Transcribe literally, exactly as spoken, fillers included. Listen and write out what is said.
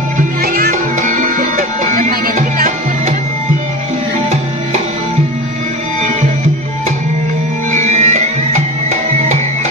Mami ayam. Udah pengen ke dapur.